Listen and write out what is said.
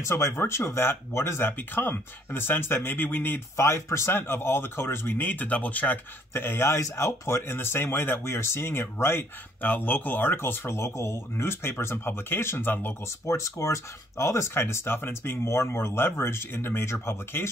And so by virtue of that, what does that become? In the sense that maybe we need 5% of all the coders we need to double check the AI's output in the same way that we are seeing it write local articles for local newspapers and publications on local sports scores, all this kind of stuff. And it's being more and more leveraged into major publications.